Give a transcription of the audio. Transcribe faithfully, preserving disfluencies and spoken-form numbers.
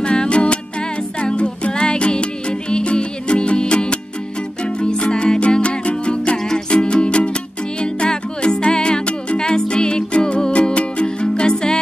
Bersamamu tak sanggup lagi diri ini berpisah denganmu kasih. Cintaku, sayangku, kasihku.